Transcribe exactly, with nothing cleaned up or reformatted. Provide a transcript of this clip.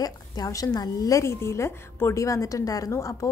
അത്യാവശ്യം നല്ല രീതിയിൽ പൊടി വന്നിട്ടുണ്ടായിരുന്നു. അപ്പോൾ.